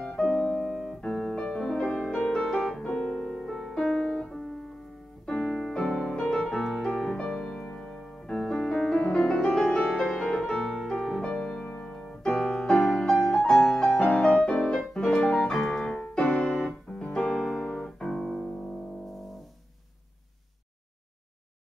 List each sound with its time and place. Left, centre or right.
0.1 s piano: centre
1.4 s music: centre
5.2 s piano: centre
6.2 s music: centre
15.8 s music: centre
16.2 s keyboard: centre